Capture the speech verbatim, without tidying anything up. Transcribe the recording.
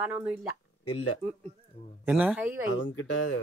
பணம் இல்ல. இல்ல. என்ன? கை வை. அவங்ககிட்ட.